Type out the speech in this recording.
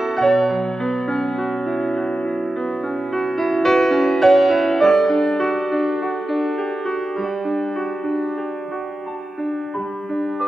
(no speech)